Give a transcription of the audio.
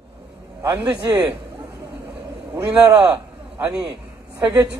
반드시 우리나라 아니 세계.